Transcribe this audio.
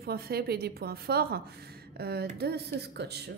Points faibles et des points forts de ce scotch.